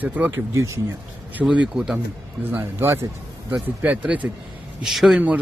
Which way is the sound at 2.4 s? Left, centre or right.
Right.